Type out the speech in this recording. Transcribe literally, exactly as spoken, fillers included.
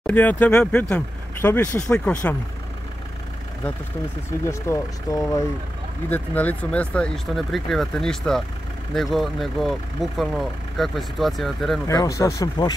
Ja tebe pitam, što bi se slikao sa mnom? Zato što mi se sviđa što, što ovaj, idete na licu mesta i što ne prikrivate ništa, nego, nego bukvalno kakva je situacija na terenu. Evo sad sam pošao.